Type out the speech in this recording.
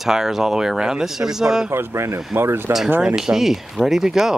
Tires all the way around. This is part of the car is brand new. Motor's done, turnkey, ready to go.